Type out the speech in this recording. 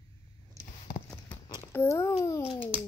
Boom.